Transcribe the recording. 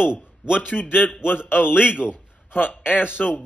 What you did was illegal. Her answer